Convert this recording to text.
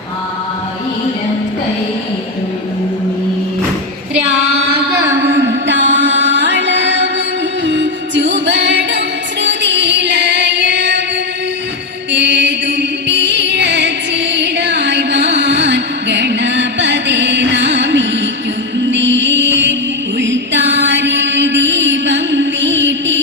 ആയിരം കൈ തൊഴുന്നേ. രാഗവും താളവും ചുവടും ശ്രുതിലയവും ഏതും പിഴച്ചിടായ്വാൻ ഗണപതേ നമിക്കുന്നേ. ഉൾത്താരിൽ ദീപം നീട്ടി.